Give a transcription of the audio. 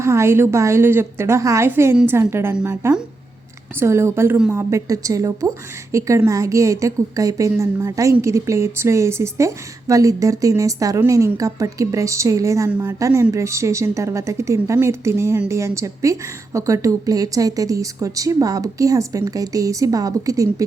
హాయిలు బాయిలు చెప్తాడు, hi friends అంటాడు అనమాట. సో లోపల రూమ్ మాప్ పెట్టొచ్చేలోపు ఇక్కడ మ్యాగీ అయితే కుక్ అయిపోయిందనమాట. ఇంక ఇది ప్లేట్స్లో వేసిస్తే వాళ్ళిద్దరు తినేస్తారు. నేను ఇంకా అప్పటికి బ్రష్ చేయలేదన్నమాట. నేను బ్రష్ చేసిన తర్వాతకి తింటా, మీరు తినేయండి అని చెప్పి ఒక 2 ప్లేట్స్ అయితే తీసుకొచ్చి బాబుకి హస్బెండ్కి అయితే వేసి బాబుకి.